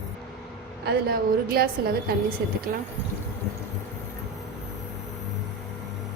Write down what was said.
அதில் ஒரு கிளாஸ் அளவு தண்ணி சேர்த்துக்கலாம்.